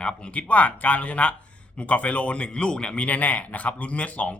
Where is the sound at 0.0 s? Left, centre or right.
Left.